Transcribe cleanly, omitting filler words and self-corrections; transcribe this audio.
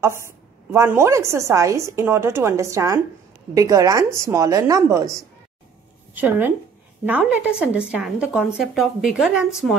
one more exercise in order to understand bigger and smaller numbers. Children, now let us understand the concept of bigger and smaller.